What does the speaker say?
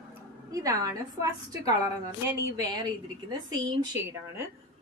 ഇതാണ് first colour എന്ന് പറഞ്ഞാൽ ഞാൻ ഈ വെയർ ചെയ്തിരിക്കുന്ന സെയിം ഷെയ്ഡാണ്.